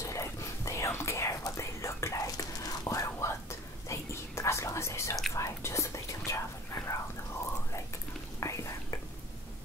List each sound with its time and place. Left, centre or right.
0.0 s whispering: left
8.4 s whispering: left